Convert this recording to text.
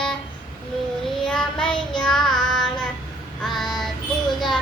நூறியமை ஞான அற்புத.